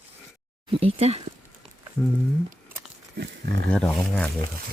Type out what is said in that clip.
อีกจ้ะ เหลือดอกงามๆเลยครับ